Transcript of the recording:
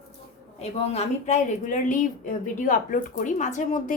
এবং আমি প্রায় regularly video upload করি, মাঝে মধ্যে।